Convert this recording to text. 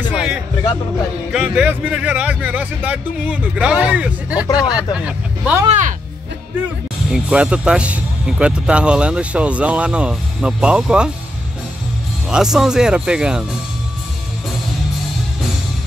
Demais. Obrigado pelo carinho. Candeias, Minas Gerais, melhor cidade do mundo. Grava isso. Vamos pra lá também. Vamos lá! Enquanto tá rolando o showzão lá no palco, ó. Ó a sonzeira pegando.